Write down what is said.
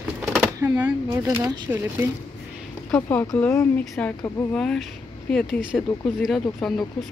Hemen burada da şöyle bir kapaklı mikser kabı var. Fiyatı ise 9 lira 99.